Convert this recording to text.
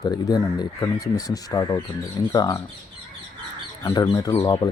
ఇదేనండి, ఇక్కడ నుంచి మిషన్ స్టార్ట్ అవుతుంది. ఇంకా 100 మీటర్ల లోపలికి.